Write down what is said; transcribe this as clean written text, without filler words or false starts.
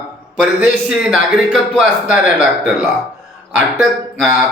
परदेशी नागरिकत्व असणाऱ्या डॉक्टरला अटक.